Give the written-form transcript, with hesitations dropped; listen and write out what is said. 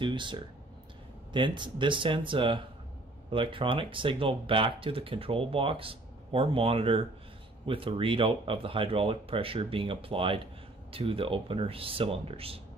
Then this sends a electronic signal back to the control box or monitor with the readout of the hydraulic pressure being applied to the opener cylinders.